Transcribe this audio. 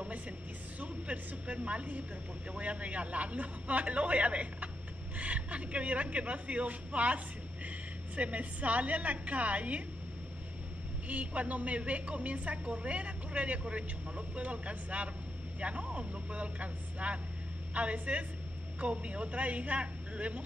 Me sentí súper, súper mal. Dije, pero ¿por qué voy a regalarlo? Lo voy a dejar. Aunque vieran que no ha sido fácil. Se me sale a la calle y cuando me ve comienza a correr, a correr y a correr. Yo no lo puedo alcanzar, ya no lo puedo alcanzar. A veces con mi otra hija lo hemos